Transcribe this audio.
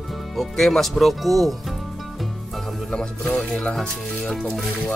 Oke Mas Broku, alhamdulillah Mas Bro, inilah hasil pemburuan.